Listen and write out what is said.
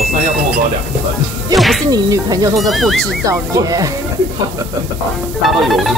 山药通常都要2份。因为我不是你女朋友，所以我不知道耶。大家都以为我是。